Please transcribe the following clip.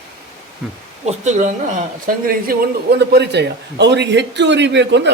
ವಸ್ತುಗಳನ್ನು ಸಂಗ್ರಹಿಸಿ ಒಂದು ಒಂದು ಪರಿಚಯ ಅವರಿಗೆ ಹೆಚ್ಚುವರಿ ಬೇಕು ಅಂದ್ರೆ.